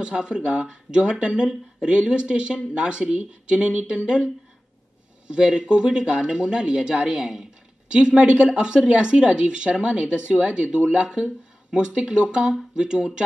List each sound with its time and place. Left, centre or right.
0.0 s speech: right
5.3 s speech: right